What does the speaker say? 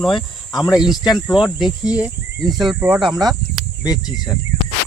নয়, আমরা instant plot দেখিয়ে ইনস্ট্যান্ট প্লট আমরা বেচছি স্যার।